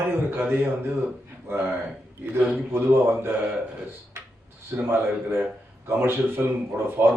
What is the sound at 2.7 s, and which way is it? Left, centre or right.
Speech, right.